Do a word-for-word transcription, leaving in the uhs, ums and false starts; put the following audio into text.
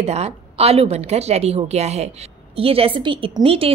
दार आलू बनकर रेडी हो गया है। ये रेसिपी इतनी टेस्टी।